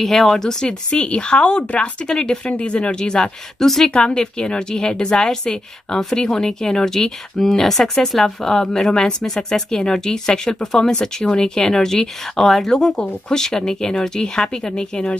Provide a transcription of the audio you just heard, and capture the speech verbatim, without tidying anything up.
है और दूसरी, see how drastically different these energies are. दूसरी कामदेव की एनर्जी है, डिजायर से फ्री होने की energy, success, love, romance में सक्सेस की energy, sexual performance अच्छी होने की एनर्जी और लोगों को खुश करने की एनर्जी, हैप्पी करने की एनर्जी।